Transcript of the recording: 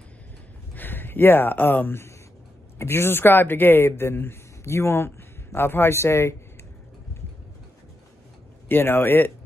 Yeah, if you're subscribed to Gabe, then you won't, I'll probably say, you know, it.